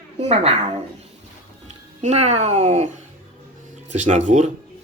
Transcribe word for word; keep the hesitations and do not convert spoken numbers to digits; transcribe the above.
Chcesz na dwór?